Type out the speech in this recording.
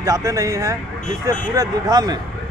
जाते नहीं हैं, जिससे पूरे दीघा में।